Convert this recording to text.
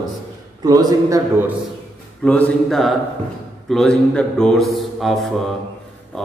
Closing the doors, closing the doors of.